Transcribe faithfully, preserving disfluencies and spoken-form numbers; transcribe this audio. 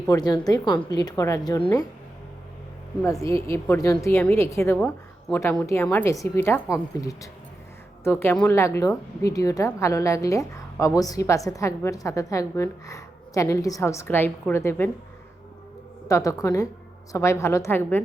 পর্যন্তই কমপ্লিট করার জন্যে বাস এ পর্যন্তই আমি রেখে দেবো। মোটামুটি আমার রেসিপিটা কমপ্লিট। তো কেমন লাগলো ভিডিওটা? ভালো লাগলে অবশ্যই পাশে থাকবেন, সাথে থাকবেন, চ্যানেলটি সাবস্ক্রাইব করে দেবেন। ততক্ষণে সবাই ভালো থাকবেন।